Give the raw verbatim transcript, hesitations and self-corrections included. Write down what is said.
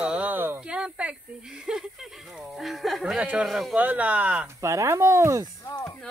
¿Quieren Pepsi? No. Una chorrocola. ¡Paramos! No.